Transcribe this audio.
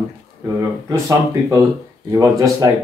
To some people, he was just like.